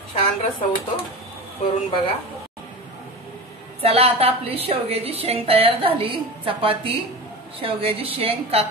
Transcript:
छान रस्सा होतो, करून बघा. चला आता आपली शेवग्याची शेंग तयार झाली. चपाती, शेवग्याची शेंग.